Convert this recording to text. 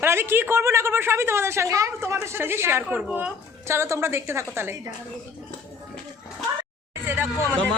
আজকে কি করবো না করবো সবই তোমাদের সঙ্গে শেয়ার করবো। চলো তোমরা দেখতে থাকো তাহলে। দেখো আমাদের।